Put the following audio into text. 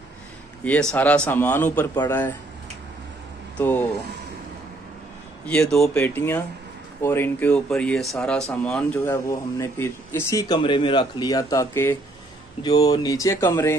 ये सारा सामान ऊपर पड़ा है। तो ये दो पेटियां और इनके ऊपर ये सारा सामान जो है वो हमने फिर इसी कमरे में रख लिया, ताकि जो नीचे कमरे।